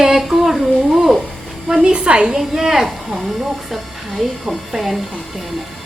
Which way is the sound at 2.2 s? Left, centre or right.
Centre.